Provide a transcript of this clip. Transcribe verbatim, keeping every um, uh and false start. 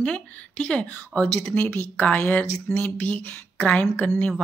ठीक है। और जितने भी कायर, जितने भी क्राइम करने।